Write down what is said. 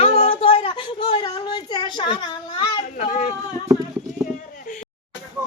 দইরা লইরা লইছে সারা লাইফ।